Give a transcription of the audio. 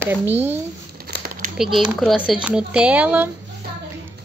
Pra mim. Peguei um croissant de Nutella.